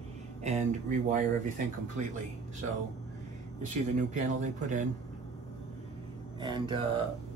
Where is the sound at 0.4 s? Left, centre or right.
Right.